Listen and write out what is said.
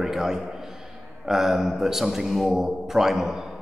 Guy, but something more primal.